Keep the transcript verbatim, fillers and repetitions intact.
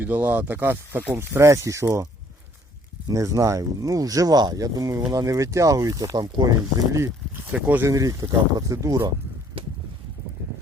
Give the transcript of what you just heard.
Бідолага така в такому стресі, що не знаю. Ну, жива. Я думаю, вона не витягується, там корінь з землі. Це кожен рік така процедура.